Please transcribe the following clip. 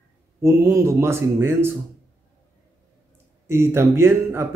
Un mundo más inmenso. Y también.